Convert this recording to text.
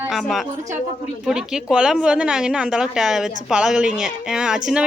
ஆமாம், பிடிக்கி. குழம்பு வந்து நாங்கள் இன்னும் அந்தளவுக்கு வச்சு பழகலைங்க. ஏன்னா சின்ன.